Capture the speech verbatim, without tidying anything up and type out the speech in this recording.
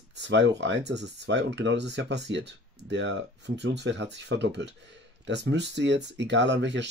zwei hoch eins, das ist zwei und genau das ist ja passiert. Der Funktionswert hat sich verdoppelt. Das müsste jetzt, egal an welcher